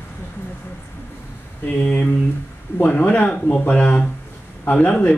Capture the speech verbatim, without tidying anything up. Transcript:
Eh, bueno, ahora como para hablar de